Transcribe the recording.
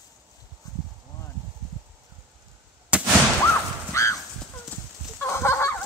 One.